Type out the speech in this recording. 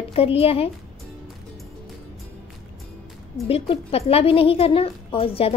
कर लिया है। बिल्कुल पतला भी नहीं करना और ज़्यादा।